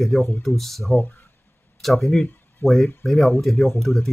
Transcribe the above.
6弧度时候，角频率为每秒5.6弧度的地。